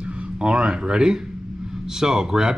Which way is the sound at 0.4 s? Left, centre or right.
Right.